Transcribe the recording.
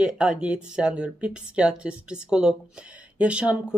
diyetisyen diyorum, bir psikiyatrist, psikolog, yaşam